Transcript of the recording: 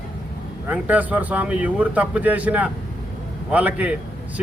వెంకటేశ్వర స్వామి ఎవరు తప్పు చేసినా వాళ్ళకి.